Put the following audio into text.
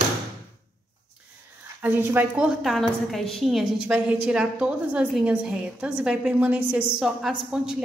A gente vai cortar a nossa caixinha, a gente vai retirar todas as linhas retas e vai permanecer só as pontilhadas.